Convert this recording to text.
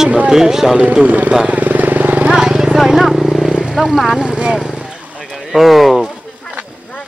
Nó tới sao lên tôi ta. Rồi nó lông màn rồi. Ồ.